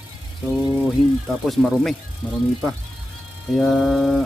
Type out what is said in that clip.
So tapos marumi, marumi pa. Kaya.